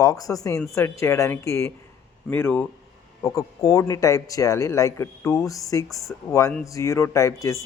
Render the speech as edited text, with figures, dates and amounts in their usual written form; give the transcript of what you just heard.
బాక్సెస్ని insert చేయడానికి మీరు ఒక కోడ్ని టైప్ చేయాలి. లైక్ 2610 టైప్ చేసి.